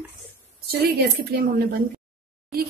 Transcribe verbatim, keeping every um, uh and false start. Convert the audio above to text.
चलिए गैस की फ्लेम हमने बंद की।